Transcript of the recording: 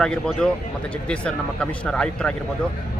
ಆಗಿರ್ಬೋದು ಮತ್ತು ಜಗದೀಶ್ ಸರ್ ನಮ್ಮ ಕಮಿಷನರ್ ಆಯುಕ್ತರಾಗಿರ್ಬೋದು.